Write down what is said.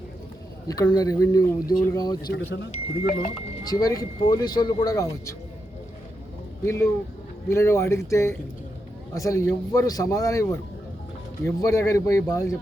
ఇక్కడున్న రెవెన్యూ ఉద్యోగులు కావచ్చు, చివరికి పోలీసు వాళ్ళు కూడా కావచ్చు. వీళ్ళను అడిగితే అసలు ఎవ్వరు సమాధానం ఇవ్వరు. ఎవ్వరి దగ్గరికి పోయి బాధలు.